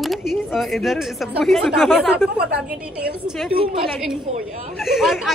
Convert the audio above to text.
ही इधर सबको ही सुना, सबको बता दिया details. 6 feet की लड़की। और।